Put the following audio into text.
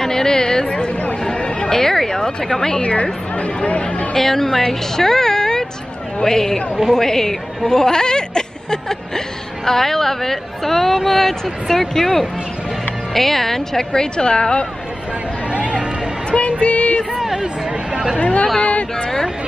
And it is Ariel. Check out my ears. And my shirt. Wait, wait, what? I love it so much. It's so cute. And check Rachel out. Twinsies. Yes. I love it.